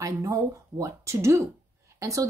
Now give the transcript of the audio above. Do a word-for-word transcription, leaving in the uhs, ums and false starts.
I know what to do. And so